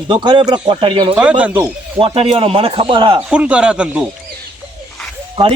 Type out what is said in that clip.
ધંધો કર્યો પેલા કોટરીયાનો. કયો ધંધો? કોટરીયાનો, મને ખબર હા. કોણ કરે ધંધો? કરી.